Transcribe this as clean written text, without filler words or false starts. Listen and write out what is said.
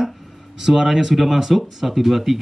Suaranya sudah masuk, 1, 2, 3.